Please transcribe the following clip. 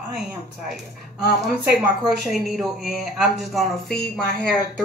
I am tired. I'm gonna take my crochet needle and I'm just gonna feed my hair through.